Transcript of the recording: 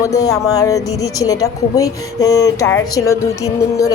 মধ্যে আমার দিদির ছেলেটা খুবই টায়ার্ড ছিল, 2-3 দিন ধরে।